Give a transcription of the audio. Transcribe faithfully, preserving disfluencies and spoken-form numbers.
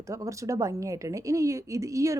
അപ്പോൾ കുറച്ചുകൂടെ ഭംഗിയായിട്ടുണ്ട്. ഇനി ഇത് ഈ ഒരു.